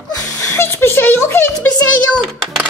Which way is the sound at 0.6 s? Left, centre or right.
Left.